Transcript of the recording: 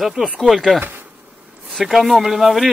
Зато сколько сэкономлено времени.